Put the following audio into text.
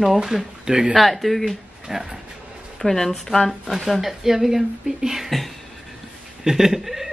Snorkle. Dykke. Nej, dykke. Ja. På en anden strand, og så. Jeg vil gerne forbi.